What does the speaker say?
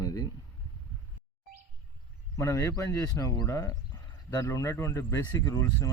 ఇది మనం ఏ పని చేసినా కూడా దాంట్లో ఉన్నటువంటి బేసిక్ రూల్స్ని.